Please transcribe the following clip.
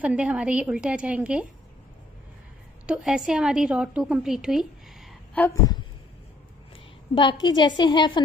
फंदे हमारे ये उल्टे आ जाएंगे। तो ऐसे हमारी रो 2 कंप्लीट हुई। अब बाकी जैसे है।